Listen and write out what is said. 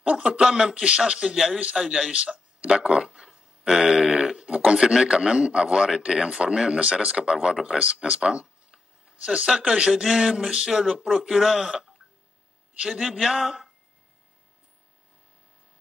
Pour que toi-même tu saches qu'il y a eu ça, il y a eu ça. D'accord. Vous confirmez quand même avoir été informé, ne serait-ce que par voie de presse, n'est-ce pas? C'est ce que je dis, monsieur le procureur. Je dis bien.